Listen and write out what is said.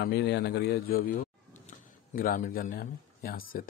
ग्रामीण या नगरीय जो भी हो, ग्रामीण करने हमें यहाँ से।